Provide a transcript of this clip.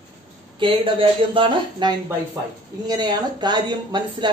കെയുടെ വാല്യൂ എന്താണ്? 9/5. ഇങ്ങനെയാണ് കാര്യം മനസ്സിലാക്കുക.